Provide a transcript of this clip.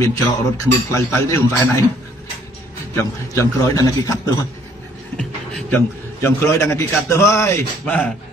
មានច្រករត់គ្មានផ្លូវទៅទេហ៊ុនសែនឯងចង់ក្រោយដល់គេកាត់ទោសចង់ក្រោយដល់គេកាត់ទោសហើយបាទ។